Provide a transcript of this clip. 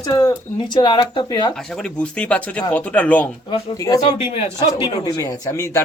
নিচের আর একটা পেয়ার। আশা করি বুঝতেই পারছো যে কতটা লং, ঠিক আছে? ওটাও ডিমে আছে, সব ডিমে আছে। আমি।